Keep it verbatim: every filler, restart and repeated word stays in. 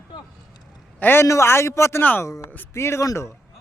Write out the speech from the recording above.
ఏ నువ్వు ఆగిపోతున్నావు, స్పీడ్గా ఉండు.